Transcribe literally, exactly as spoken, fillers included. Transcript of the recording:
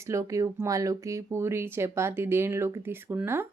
లోకి, ఉప్మాలోకి, పూరి, చపాతి దేనిలోకి తీసుకున్నా.